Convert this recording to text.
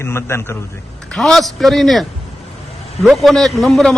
મતદાન કરવું જોઈએ. ખાસ કરીને લોકોને એક નમ્ર.